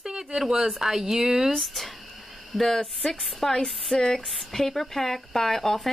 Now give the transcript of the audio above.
Thing I did was I used the 6x6 paper pack by